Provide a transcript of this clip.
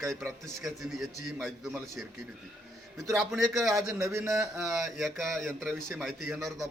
काही प्रात्यक्षिकाची याची माहिती तुम्हाला शेअर केली होती. मित्र, आपण एक आज नवीन एका यंत्राविषयी माहिती घेणार आहोत.